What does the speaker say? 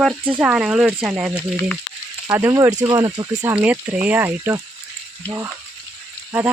കുറച്ച് സാധനങ്ങൾ മേടിച്ചിട്ടുണ്ടായിരുന്നു പീടിയിൽ. അതും മേടിച്ച് പോന്നപ്പോക്ക് സമയം എത്രയായിട്ടോ. അപ്പോൾ അതാ.